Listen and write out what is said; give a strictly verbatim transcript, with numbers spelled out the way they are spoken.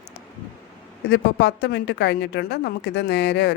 ഇതിപ്പോൾ പത്ത് മിനിറ്റ് കഴിഞ്ഞിട്ടുണ്ട്. നമുക്കിത് നേരെ.